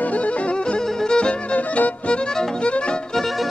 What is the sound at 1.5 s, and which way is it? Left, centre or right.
Music, left.